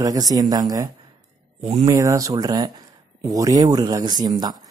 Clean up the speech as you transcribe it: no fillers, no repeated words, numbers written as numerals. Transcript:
ரகசியந்தாங்க, உண்மையை தான் சொல்கிறேன், ஒரே ஒரு ரகசியம்தான்.